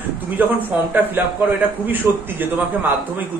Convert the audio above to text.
তুমি যখন ফর্মটা ফিল আপ করো, এটা খুবই সত্যি যে তোমাকে মাধ্যমিক,